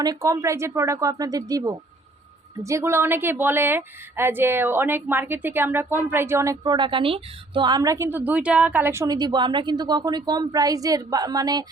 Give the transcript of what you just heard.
অনেক কম প্রাইজের প্রোডাক্টও আপনাদের দিব, যেগুলো অনেকে বলে যে অনেক মার্কেট থেকে আমরা কম প্রাইজে অনেক প্রোডাক্ট আনি। তো আমরা কিন্তু দুইটা কালেকশনই দিব। আমরা কিন্তু কখনোই কম প্রাইজের মানে।